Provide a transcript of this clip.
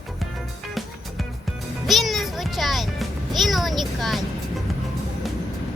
Він незвичайний, він унікальний.